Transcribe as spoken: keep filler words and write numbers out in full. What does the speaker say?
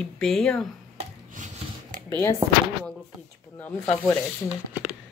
Bem, bem assim, um ângulo que, tipo, não me favorece, né?